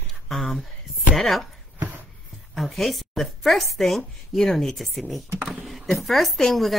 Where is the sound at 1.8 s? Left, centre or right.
Right.